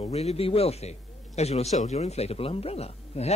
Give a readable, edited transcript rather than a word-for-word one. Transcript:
You'll really be wealthy, as you'll have sold your inflatable umbrella.